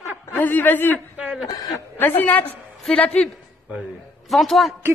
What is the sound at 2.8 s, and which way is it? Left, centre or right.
Speech, centre.